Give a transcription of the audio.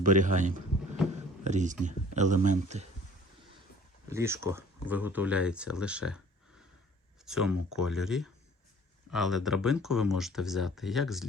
Зберігаємо різні елементи. Ліжко виготовляється лише в цьому кольорі, але драбинку ви можете взяти як з